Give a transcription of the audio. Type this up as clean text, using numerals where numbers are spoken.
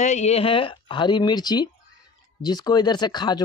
ये है हरी मिर्ची, जिसको इधर से खा चुका।